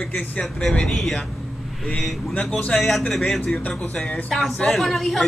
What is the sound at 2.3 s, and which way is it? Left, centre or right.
Speech, left.